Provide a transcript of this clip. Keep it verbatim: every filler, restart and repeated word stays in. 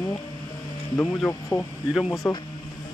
너무 좋고 이런 모습.